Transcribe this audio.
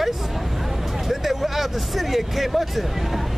Then they went out of the city and came unto him.